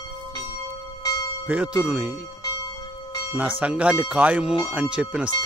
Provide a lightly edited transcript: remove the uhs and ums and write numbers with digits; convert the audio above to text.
పేతురుని నా సంఘాన్ని కాయము అని చెప్పిన.